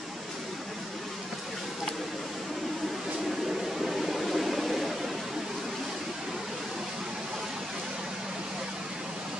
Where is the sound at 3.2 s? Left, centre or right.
Centre.